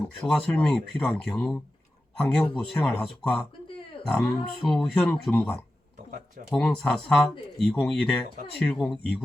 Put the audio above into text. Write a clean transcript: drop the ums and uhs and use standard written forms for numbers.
추가 설명이 필요한 경우 환경부 생활하수과 남수현 주무관 똑같죠. 044-201-7029.